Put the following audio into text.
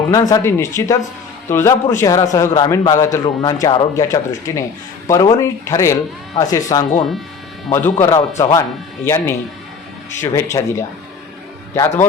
रुग्णांसाठी निश्चितच तुळजापूर शहरासह ग्रामीण भागातील रुग्णांच्या आरोग्याच्या दृष्टीने पर्वणी ठरेल, असे सांगून मधुकरराव चव्हाण यांनी शुभेच्छा दिल्या. त्याचबरोबर.